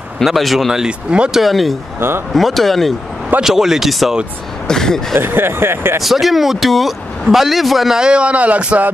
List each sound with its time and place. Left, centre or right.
0.2 s speech: centre
0.8 s speech: right
1.3 s speech: centre
2.0 s speech: right
2.3 s speech: centre
3.4 s speech: centre
4.6 s speech: centre
5.2 s speech: right
6.0 s speech: centre
8.0 s speech: right